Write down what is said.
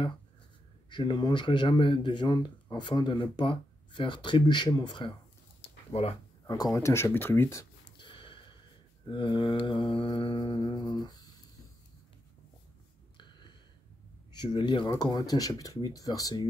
Je ne mangerai jamais de viande afin de ne pas faire trébucher mon frère. Voilà, 1 Corinthiens chapitre 8. Je vais lire 1 Corinthiens chapitre 8, verset